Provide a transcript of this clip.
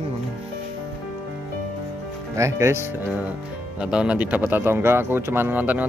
Guys, nggak tahu nanti dapat atau enggak. Aku cuman ngonten.